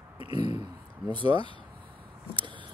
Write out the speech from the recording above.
Bonsoir.